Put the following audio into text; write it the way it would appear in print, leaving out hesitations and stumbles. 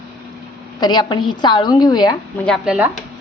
तरी आपण ही चाळून घेऊया, म्हणजे आपल्याला.